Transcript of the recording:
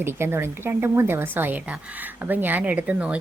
പിടിക്കാൻ തുടങ്ങിയിട്ട് 2-3 ദിവസമായി കേട്ടോ. അപ്പം ഞാൻ എടുത്ത് നോക്കി.